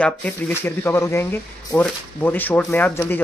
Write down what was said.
आपके previous year भी cover हो जाएंगे और बहुत ही शॉर्ट में आप जल्दी।